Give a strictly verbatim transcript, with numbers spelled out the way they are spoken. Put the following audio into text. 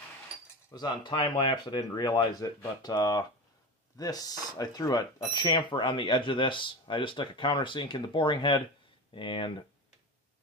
It was on time lapse, I didn't realize it, but uh, this, I threw a, a chamfer on the edge of this. I just stuck a countersink in the boring head and